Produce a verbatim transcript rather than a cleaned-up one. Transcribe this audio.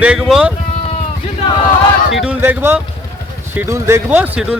দেখবো, শিডিউল দেখবো, শিডিউল দেখবো, শিডিউল।